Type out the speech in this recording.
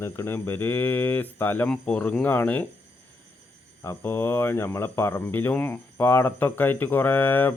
നിൽക്കണ്. ഇവര് സ്ഥലം പൊറുങ്ങാണ്. അപ്പോൾ നമ്മളെ പറമ്പിലും പാടത്തൊക്കെ ആയിട്ട് കുറേ.